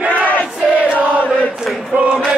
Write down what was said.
United are the team for me.